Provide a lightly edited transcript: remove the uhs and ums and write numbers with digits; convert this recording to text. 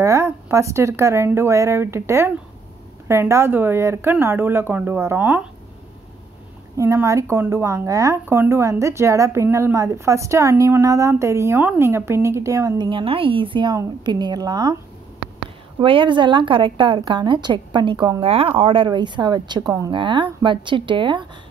First இருக்க ரெண்டு ஒயரை விட்டுட்டு ரெண்டாவது ஒயருக்கு நடுவில் கொண்டு வரோம். இந்த மாதிரி கொண்டு வாங்க. கொண்டு வந்து ஜடை பின்னல் மாதிரி ஃபஸ்ட்டு அன்னிவனாக தான் தெரியும். நீங்கள் பின்னிக்கிட்டே வந்தீங்கன்னா ஈஸியாக பின்னிடலாம். ஒயர்ஸ் எல்லாம் கரெக்டாக இருக்கான்னு செக் பண்ணிக்கோங்க. ஆர்டர் வைஸாக வச்சுக்கோங்க. வச்சுட்டு